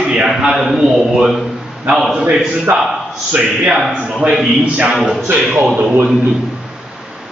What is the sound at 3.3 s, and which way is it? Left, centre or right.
Speech, right.